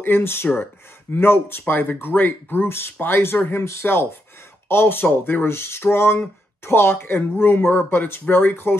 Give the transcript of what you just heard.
Insert, notes by the great Bruce Spizer himself. Also, there is strong talk and rumor, but it's very close.